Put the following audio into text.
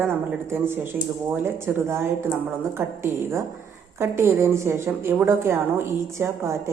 നമ്മളെടുത്തതിന് ശേഷം ഇതുപോലെ ചെറുതായിട്ട് നമ്മളൊന്ന് കട്ട് ചെയ്യുക. കട്ട് ചെയ്തതിന് ശേഷം എവിടെയൊക്കെയാണോ ഈച്ച പാറ്റ.